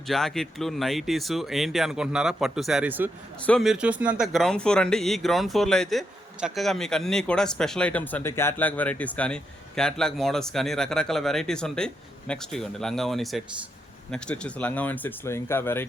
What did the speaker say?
జాకెట్లు, నైటీస్ ఏంటి అనుకుంటున్నారా? పట్టు శారీస్. సో మీరు చూస్తున్నంత గ్రౌండ్ ఫ్లోర్ అండి. ఈ గ్రౌండ్ ఫ్లోర్లో అయితే చక్కగా మీకు అన్నీ కూడా స్పెషల్ ఐటమ్స్, అంటే క్యాట్లాగ్ వెరైటీస్ కానీ, క్యాట్లాగ్ మోడల్స్ కానీ, రకరకాల వెరైటీస్ ఉంటాయి. నెక్స్ట్ ఇవ్వండి లంగావోని సెట్స్. నెక్స్ట్ వచ్చేసి లంగావోని సెట్స్లో ఇంకా వెరైటీ.